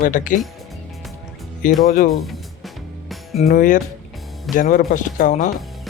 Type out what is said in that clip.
పేటకి. ఈరోజు new year జనవరి 1 కావున.